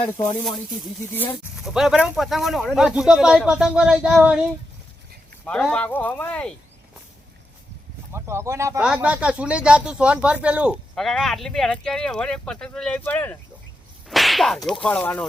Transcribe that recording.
સોની મોની સીધી સીધી હેડ. બરાબર, હું પતંગોનો હોડો. હજુ તો પાછી પતંગો રહી જાય હોની. મારો ભાગો હમાય. આમાં ટોગો ના. ભાગ ભાગ કશું નહીં જા, તું સોન ભર પેલું. કાકા, આટલી બે હરજ કરી, હવે એક પતંગ તો લેવી પડે ને. તાર્યો ખોળવાનો.